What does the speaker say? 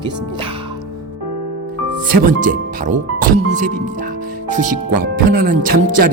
있습니다. 세 번째, 바로 컨셉입니다. 휴식과 편안한 잠자리.